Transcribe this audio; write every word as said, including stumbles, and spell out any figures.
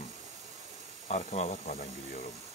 Arkama bakmadan gidiyorum.